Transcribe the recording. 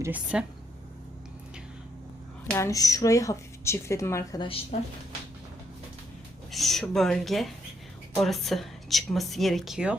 Birisi. Yani şurayı hafif çiftledim arkadaşlar. Şu bölge orası çıkması gerekiyor.